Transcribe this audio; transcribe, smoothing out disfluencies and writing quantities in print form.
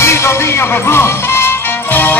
Niño Jesús.